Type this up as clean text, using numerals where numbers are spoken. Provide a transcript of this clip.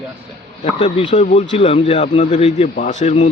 একটা বিষয় বলছিলাম যে আপনাদের এই যে বাসের মধ্যে।